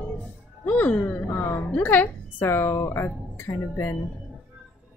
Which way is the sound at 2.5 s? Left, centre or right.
Left.